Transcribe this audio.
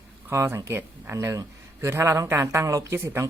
ข้อสังเกตอันหนึง คือถ้าเราต้องการตั้งลบ20ทั้ง